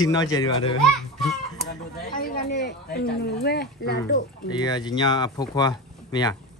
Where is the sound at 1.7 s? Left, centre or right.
Left.